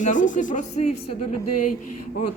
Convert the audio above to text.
На руки просився до людей. От.